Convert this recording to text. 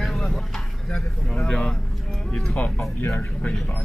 然后这样一套依然是可以拔。